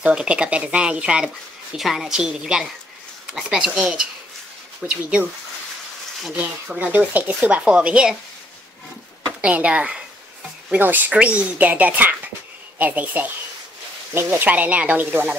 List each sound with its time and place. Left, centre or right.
0.0 s speech: centre
6.8 s speech: right
9.4 s speech: centre